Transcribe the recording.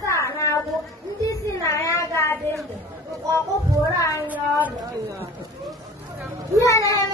Taa na-agwụ ndị si na ya ga-adị ndụ, nkwọ kpụpụrụ anyị ọdụ. Ihe na-eme.